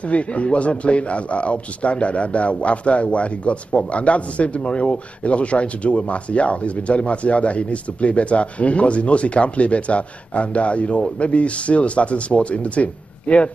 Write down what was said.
He wasn't playing as up to standard, and after a while he got form. And that's the same thing Mourinho is also trying to do with Martial. He's been telling Martial that he needs to play better because he knows he can play better, and you know, maybe seal the starting spot in the team. Yeah.